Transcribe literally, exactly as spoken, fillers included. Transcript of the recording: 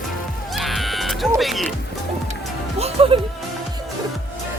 쭈빼기.